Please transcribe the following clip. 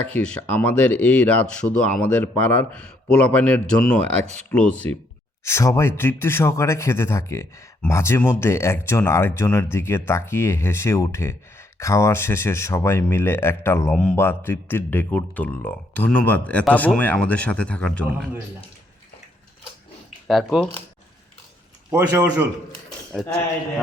রাখিস, আমাদের এই রাত শুধু আমাদের পাড়ার পোলাপাইনের জন্য এক্সক্লুসিভ। সবাই তৃপ্তি সহকারে খেতে থাকে। মাঝে মধ্যে একজন আরেকজনের দিকে তাকিয়ে হেসে ওঠে। খাওয়ার শেষে সবাই মিলে একটা লম্বা তৃপ্তির ডেকোর তুলল। ধন্যবাদ এত সময় আমাদের সাথে থাকার জন্য। কাকু। পয়সা উসুল। আচ্ছা।